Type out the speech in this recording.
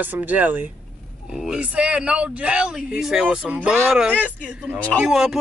Some jelly. He said no jelly. He said with some butter. Biscuits, some He want to